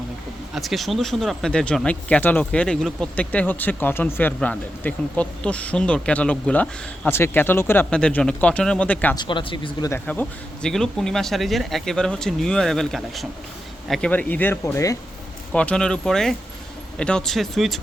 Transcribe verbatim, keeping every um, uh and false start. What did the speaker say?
আলাইকুম। আজকে সুন্দর সুন্দর আপনাদের জন্য ক্যাটালগের, এগুলো প্রত্যেকটাই হচ্ছে কটন ফেয়ার ব্র্যান্ডের। দেখুন কত সুন্দর ক্যাটালগগুলো। আজকে ক্যাটালগের আপনাদের জন্য কটনের মধ্যে কাজ করা থ্রি পিসগুলো দেখাবো, যেগুলো পূর্ণিমা শাড়িজের একেবারে হচ্ছে new arrival collection, একেবারে ঈদের পরে কটনের উপরে। এটা হচ্ছে সুইচ।